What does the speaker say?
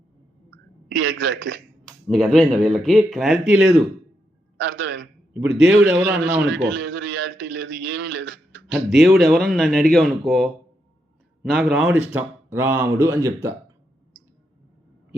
Exactly. నీకు అర్థమైందా? వీళ్ళకి క్లారిటీ లేదు. అర్థమైంది. ఇప్పుడు దేవుడు ఎవరు అన్నావు అనుకో, లేదు, రియాలిటీ లేదు, ఏమీ లేదు. దేవుడు ఎవరని నన్ను అడిగావు అనుకో, నాకు రాముడు ఇష్టం, రాముడు అని చెప్తా.